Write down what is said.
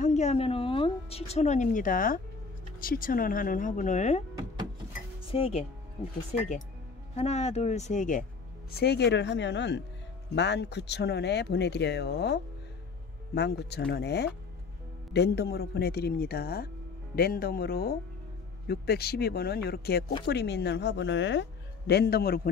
한 개 하면은 7,000원입니다. 7,000원 하는 화분을 3개, 이렇게 3개, 하나, 둘, 3개, 3개를 하면은 19,000원에 보내드려요. 19,000원에 랜덤으로 보내드립니다. 랜덤으로 612번은 이렇게 꽃그림 있는 화분을 랜덤으로.